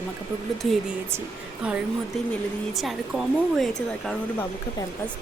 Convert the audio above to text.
জামা কাপড়গুলো ধুয়ে দিয়েছি, ঘরের মধ্যেই মেলে দিয়েছি। আর কমও হয়েছে, তার কারণ হলো বাবুকে প্যাম্পাস।